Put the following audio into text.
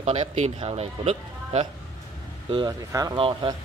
Con Estin hàng này của Đức ha, cưa thì khá là ngon ha.